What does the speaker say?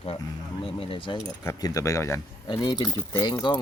ครับไม่ได้ใช้ครับ ครับชิ้นต่อไปครับอาจารย์ อันนี้เป็นจุดแตงของ